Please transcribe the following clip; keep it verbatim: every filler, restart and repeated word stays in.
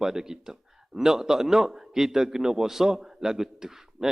Pada kita. Nak tak nak, kita kena puasa lagu tu.